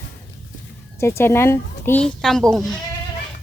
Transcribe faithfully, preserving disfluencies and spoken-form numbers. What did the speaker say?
Jajanan di kampung.